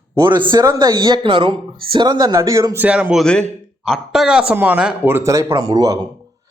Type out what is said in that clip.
ஒரு சிறந்த இயக்குனரும் சிறந்த நடிகரும் சேரும்போது அட்டகாசமான ஒரு திரைப்படம் உருவாகும்.